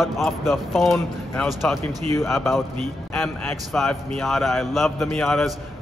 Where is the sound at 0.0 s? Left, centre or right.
Centre.